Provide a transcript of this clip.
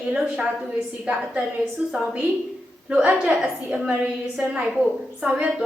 လှုပ်ရှားသူတွေဆီကအသံတွေစုဆောင်းပြီးလိုအပ်တဲ့အစီအမံတွေရေးဆွဲနိုင်ဖို့ဆောင်ရွက်